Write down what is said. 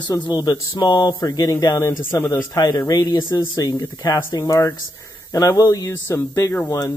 This one's a little bit small for getting down into some of those tighter radiuses so you can get the casting marks. And I will use some bigger ones.